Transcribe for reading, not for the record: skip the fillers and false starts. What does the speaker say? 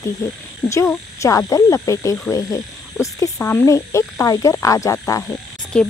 है जो चादर लपेटे हुए है। उसके सामने एक टाइगर आ जाता है। उसके।